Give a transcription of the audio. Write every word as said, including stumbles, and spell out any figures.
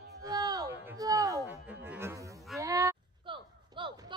Go, go. Yeah. Go, go, go.